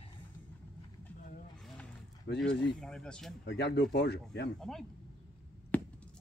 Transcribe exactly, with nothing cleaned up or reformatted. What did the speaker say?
Vas-y, vas-y. Il enlève la sienne. Regarde le dopage, viens. Ah non, il-